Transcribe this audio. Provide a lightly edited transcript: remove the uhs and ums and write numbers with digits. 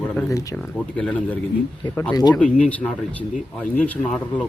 కూడా మేము కోర్టుకు వెళ్ళడం జరిగింది. ఆ court injunction order ఇచ్చింది. ఆ ఇంజంక్షన్ ఆర్డర్లో